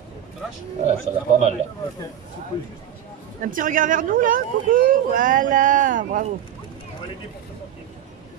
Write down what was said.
Ouais, ça a l'air pas mal là. Un petit regard vers nous là, coucou. Voilà, bravo.